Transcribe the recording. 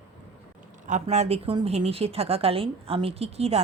আপনারা দেখুন ভেনিসে থাকাকালীন আমি কি কি।